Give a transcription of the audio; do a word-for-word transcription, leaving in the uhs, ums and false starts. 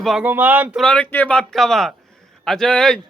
ভগবান, তোরা কে ভাত খাবা? আচ্ছা এই।